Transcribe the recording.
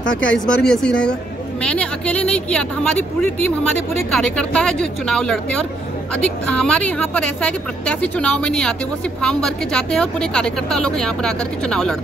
था, क्या इस बार भी ऐसे ही रहेगा? मैंने अकेले नहीं किया था, हमारी पूरी टीम, हमारे पूरे कार्यकर्ता है जो चुनाव लड़ते हैं। और अधिक हमारे यहाँ पर ऐसा है कि प्रत्याशी चुनाव में नहीं आते, वो सिर्फ फॉर्म भर के जाते हैं और पूरे कार्यकर्ता लोग यहाँ पर आकर के चुनाव लड़ते हैं।